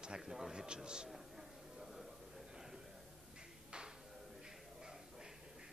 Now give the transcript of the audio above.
Technical hitches.